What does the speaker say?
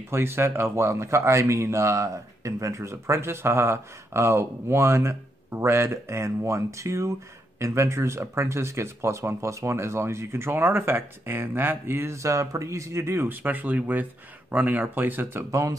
Playset of Wild Nacatl, I mean Inventor's Apprentice, haha. 1 red and 1 2. Inventor's Apprentice gets +1/+1 as long as you control an artifact, and that is pretty easy to do, especially with running our playsets of Bone.